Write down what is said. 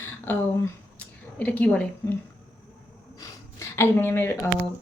এটা কি বলে, অ্যালুমিনিয়ামের।